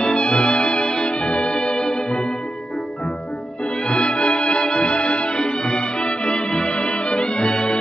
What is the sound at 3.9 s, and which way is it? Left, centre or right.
Music, left.